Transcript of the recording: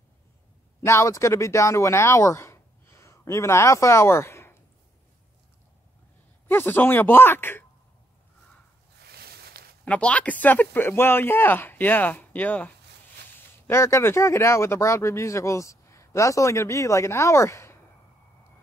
Now it's going to be down to an hour. Or even a half hour. Yes, it's only a block. And a block is 7. Well, yeah. They're going to drag it out with the Broadway musicals. That's only going to be like an hour.